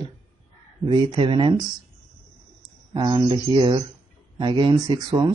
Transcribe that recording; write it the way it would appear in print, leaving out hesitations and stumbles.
V Thevenin's, and here again 6 ohms.